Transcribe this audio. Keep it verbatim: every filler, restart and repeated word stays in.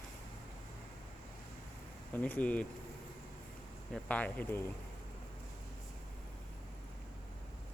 ตรงนี้คือ เนี่ยป้ายให้ดู